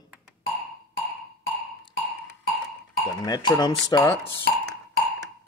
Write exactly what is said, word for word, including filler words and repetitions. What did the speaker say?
The metronome starts.